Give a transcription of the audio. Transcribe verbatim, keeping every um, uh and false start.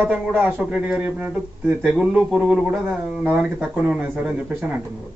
శాతం కూడా అశోక్ రెడ్డి గారు చెప్పినట్టు తె- తెగుళ్ళు పురుగులు కూడా దా- నా దానికి తక్కువనే ఉన్నాయి సార్ అని చెప్పేసి అని అంటున్నారు.